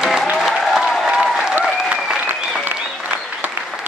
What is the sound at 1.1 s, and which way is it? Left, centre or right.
Applause, centre.